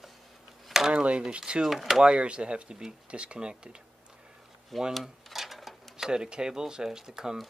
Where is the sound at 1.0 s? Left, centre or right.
Right.